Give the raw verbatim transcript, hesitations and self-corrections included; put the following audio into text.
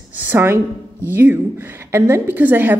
sine u, and then because I have